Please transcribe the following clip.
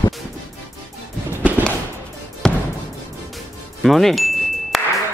No niin.